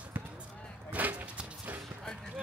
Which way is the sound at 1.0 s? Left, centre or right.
Right.